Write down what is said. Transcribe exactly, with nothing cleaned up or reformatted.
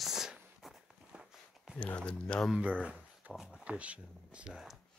You know, the number of politicians that